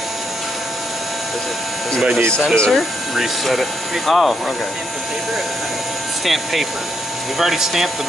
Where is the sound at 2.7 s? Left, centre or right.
Centre.